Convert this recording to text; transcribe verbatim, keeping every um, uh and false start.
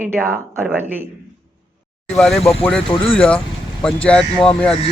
India, Aravalli. રવિવારે બપોરે તોડ્યું છે. પંચાયતમાં અમે અરજી.